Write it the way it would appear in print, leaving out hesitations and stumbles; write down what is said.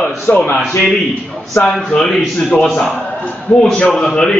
受哪些力？三、合力是多少？目前我们的合力。